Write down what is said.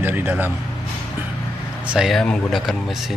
Dari dalam. Saya menggunakan mesin.